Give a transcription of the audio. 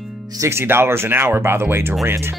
$60 an hour, by the way, to rent.